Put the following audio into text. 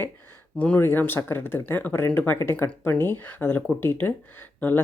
300 gram சர்க்கரை எடுத்துக்கிட்டேன். அப்புறம் 2 பாக்கெட்டையும் கட் பண்ணி அதில் கொட்டிட்டு நல்லா.